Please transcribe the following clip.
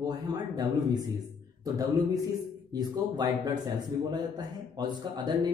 वो है हमारे WBCs। तो WBCs जिसको white blood cells भी बोला जाता है और इसका अदर नेम।